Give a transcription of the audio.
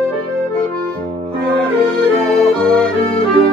春よ春よ。